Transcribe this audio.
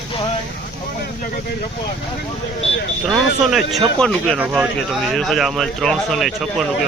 356 રૂપિયાનો ભાવ થયો. તમે જોઈ શકો છો, આ માલ 356 રૂપિયા.